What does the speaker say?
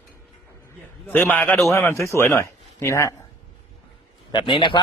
ซื้อมาก็ดูให้มันสวยๆหน่อย นี่นะฮะ แบบนี้นะครับ